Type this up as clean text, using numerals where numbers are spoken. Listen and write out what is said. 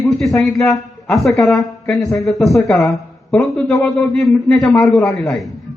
गोष्टी सांगितल्या, असं करा, काही सांगितलं तसं करा, परंतु जवळजवळ जे मिटण्याच्या मार्गावर आलेलं आहे.